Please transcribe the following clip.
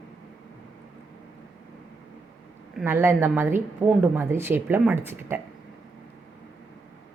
நல்லா இந்த மாதிரி பூண்டு மாதிரி ஷேப்பில் மடிச்சுக்கிட்டேன்.